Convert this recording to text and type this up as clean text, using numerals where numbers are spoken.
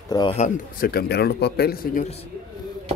Trabajando. Se cambiaron los papeles, señores.